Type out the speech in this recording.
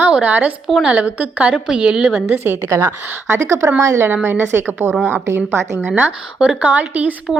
ஒரு அரை ஸ்பூன் அளவுக்கு கருப்பு எள்ளு வந்து சேர்த்துக்கலாம். அதுக்கப்புறமா இதில் நம்ம என்ன சேர்க்க போகிறோம் அப்படின்னு பார்த்தீங்கன்னா ஒரு 1/4 டீஸ்பூன்.